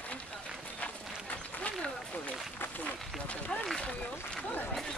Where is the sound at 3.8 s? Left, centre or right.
Left.